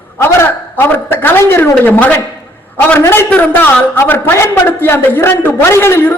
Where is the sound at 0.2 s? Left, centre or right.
Left.